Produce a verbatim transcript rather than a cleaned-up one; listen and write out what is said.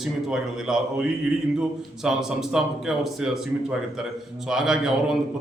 ಸೀಮಿತವಾಗಿರುವುದಿಲ್ಲ. ಅವರು ಇಡೀ ಹಿಂದೂ ಸ- ಸಂಸ್ಥಾಪಕ್ಕೆ ಅವರು ಸೀಮಿತವಾಗಿರ್ತಾರೆ. ಸೊ ಹಾಗಾಗಿ ಅವರ ಒಂದು.